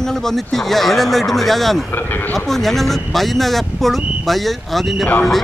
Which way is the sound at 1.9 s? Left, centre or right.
Left.